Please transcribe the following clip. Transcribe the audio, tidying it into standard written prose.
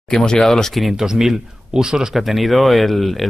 Que hemos llegado a los 500.000 usos los que ha tenido el